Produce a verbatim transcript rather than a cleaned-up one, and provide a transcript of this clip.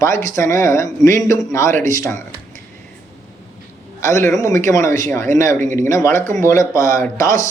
பாகிஸ்தானை மீண்டும் நார் அடிச்சிட்டாங்க. அதில் ரொம்ப முக்கியமான விஷயம் என்ன அப்படின்னு கேட்டிங்கன்னா, வழக்கம் போல் ப டாஸ்.